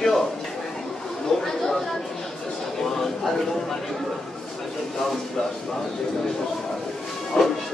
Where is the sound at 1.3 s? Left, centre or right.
Centre.